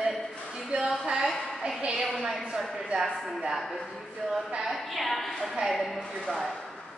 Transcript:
Do you feel okay? I hate it when my instructors ask me that, but do you feel okay? Yeah. Okay, then move your butt.